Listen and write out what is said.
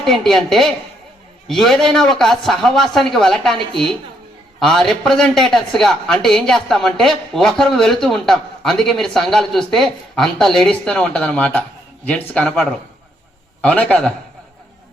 ఏంటి అంటే ఏదైనా ఒక సహవాసానికి వెళ్ళటానికి ఆ రిప్రజెంటేటర్స్ గా అంటే ఏం చేస్తామంటే ఒకరు వెళుతూ ఉంటాం. అందుకే మీరు సంఘాలు చూస్తే అంత లేడీస్తోనే ఉంటదన్నమాట, జెంట్స్ కనపడరు. అవునా కదా?